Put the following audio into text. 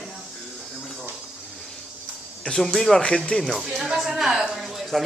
Es un vino argentino. No pasa nada con el hueso.